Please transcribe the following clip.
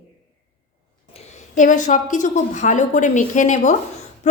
এবার সব কিছু খুব ভালো করে মেখে নেব।